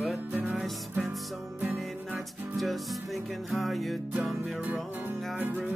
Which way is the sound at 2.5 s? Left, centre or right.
Centre.